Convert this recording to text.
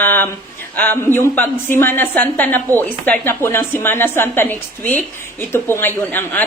Yung pag Semana Santa na po, start na po ng Semana Santa next week. Ito po ngayon ang